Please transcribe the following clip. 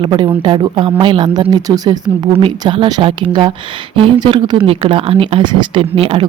నిలబడి ఉంటాడు. ఆ అమ్మాయిలందరినీ చూసేసిన భూమి చాలా షాకింగ్గా ఏం జరుగుతుంది ఇక్కడ అని అసిస్టెంట్ని అడుగుతుంది.